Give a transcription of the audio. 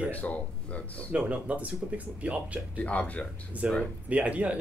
Pixel. That's no, not the superpixel, the object. The object. So right. The idea